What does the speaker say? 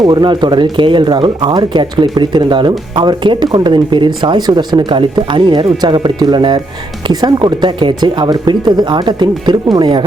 ஒருநாள் தொடரில் KL ராகுல் 6 கேட்ச்களை பிடித்திருந்தாலும் அவர் கேட்டுக்கொண்டதின் பேரில் சாய் சுதர்சனுக்கு அளித்து அணியினர் உற்சாகப்படுத்தியுள்ளனர். கிசான் கொடுத்த கேட்சை அவர் பிடித்தது ஆட்டத்தின் திருப்பு முனையாக